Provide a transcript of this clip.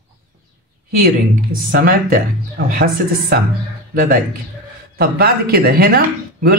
Hearing السمع بتاعك أو حاسة السمع لديك. طب بعد كده هنا بيقول.